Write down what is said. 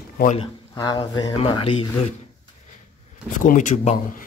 Olha, Ave Maria, doido. Ficou muito bom.